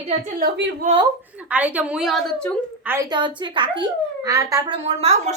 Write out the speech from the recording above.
এটা হচ্ছে লফির বউ, আর এটা মুই অদচ্চুং, আর এটা হচ্ছে কাকি, আর তারপরে মোর মা, মোর।